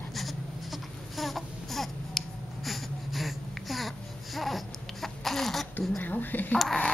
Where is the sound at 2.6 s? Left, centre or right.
Centre.